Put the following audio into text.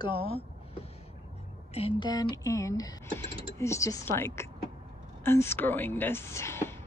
Go and then in is just like unscrewing this.